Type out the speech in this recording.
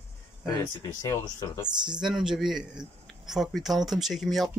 Böylesi bir şey oluşturduk. Sizden önce bir ufak bir tanıtım çekimi yapmıştık.